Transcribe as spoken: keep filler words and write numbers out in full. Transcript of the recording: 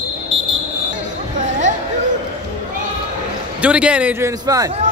Do it again, Adrian. It's fine.